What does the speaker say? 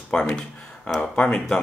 Память. Память в данном